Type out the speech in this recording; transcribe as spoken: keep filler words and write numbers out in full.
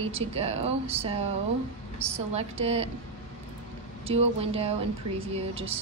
To go, so select it, do a window and preview just.